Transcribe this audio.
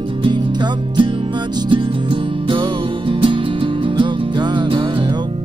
Become too much to go. Oh God, I hope.